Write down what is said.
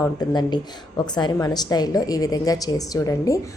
ఉంటుందండి. ఒకసారి మన స్టైల్లో ఈ విధంగా చేసి చూడండి.